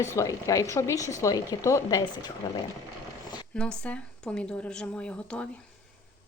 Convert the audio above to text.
Слоїки, а якщо більші слоїки, то 10 хвилин. Ну все, помідори вже мої готові.